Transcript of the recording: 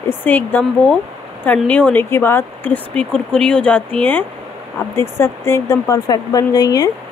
इससे एकदम वो ठंडी होने के बाद क्रिस्पी कुरकुरी हो जाती हैं। आप देख सकते हैं एकदम परफेक्ट बन गई हैं।